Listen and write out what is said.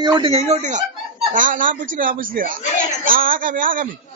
இங்க விட்டுங்க, இங்க விட்டுங்க. நான் பிடிச்சிக்கிறேன், நான் பிடிச்சிக்கிறேன். ஆ காமி, ஆ காமி.